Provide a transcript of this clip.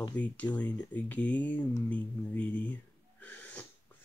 I'll be doing a gaming video.